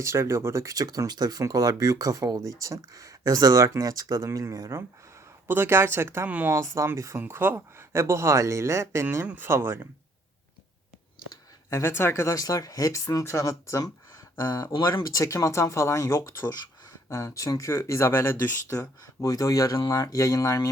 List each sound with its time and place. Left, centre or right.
0.0 s speech: right
5.5 s speech: right
6.2 s speech: centre
6.5 s speech: right
11.7 s speech: left
14.7 s speech: left
15.1 s speech: left